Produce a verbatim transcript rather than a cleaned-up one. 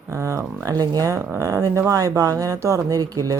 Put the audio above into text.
അല്ലെങ്കിൽ അതിന്റെ വായ്ഭാഗം ഇങ്ങനെ തുറന്നിരിക്കില്ലേ.